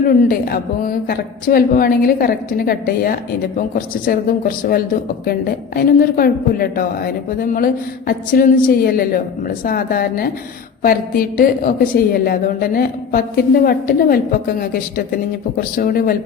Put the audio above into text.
ഉണ്ട്. അപ്പോൾ കറക്റ്റ് വലുപ്പം വേണമെങ്കിൽ കറക്റ്റിന് കട്ട് ചെയ്യുക. ഇതിപ്പം കുറച്ച് ചെറുതും കുറച്ച് വലുതും ഒക്കെ ഉണ്ട്. അതിനൊന്നൊരു കുഴപ്പമില്ല കേട്ടോ. അതിനിപ്പോൾ നമ്മൾ അച്ചിലൊന്നും ചെയ്യല്ലല്ലോ, നമ്മൾ സാധാരണ പരത്തിയിട്ട് ഒക്കെ ചെയ്യല്ലേ. അതുകൊണ്ട് തന്നെ പത്തിന്റെ വട്ടിന്റെ വലിപ്പമൊക്കെ നിങ്ങൾക്ക് ഇഷ്ടത്തിന് ഇനിയിപ്പോൾ കുറച്ചുകൂടി വലിപ്പം.